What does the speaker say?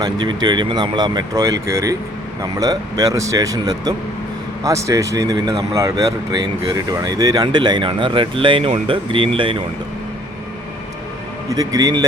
5 minute കഴിയുമ്പോൾ നമ്മൾ ആ മെട്രോയിൽ കയറി നമ്മൾ വേറൊരു സ്റ്റേഷനിലെത്തും. ആ സ്റ്റേഷനിൽ നിന്ന് പിന്നെ നമ്മൾ വേറൊരു ട്രെയിൻ കയറിയിട്ട് വേണം. ഇത് രണ്ട് ലൈനാണ്, റെഡ് ലൈനും ഉണ്ട്, ഗ്രീൻ ലൈനും ഉണ്ട്. ഇത് ഗ്രീൻ.